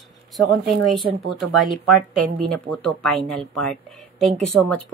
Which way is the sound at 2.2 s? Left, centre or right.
Centre.